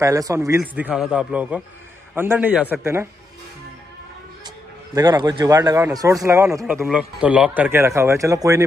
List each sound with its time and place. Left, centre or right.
0.0 s a man's voice: centre
4.9 s speech: centre